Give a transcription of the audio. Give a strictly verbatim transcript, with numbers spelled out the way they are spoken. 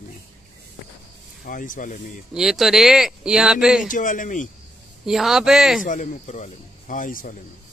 हाँ, इस वाले में ये। ये तो रे यहाँ पे। नीचे वाले में ही। यहाँ पे। इस वाले में, ऊपर वाले में। हाँ, इस वाले में।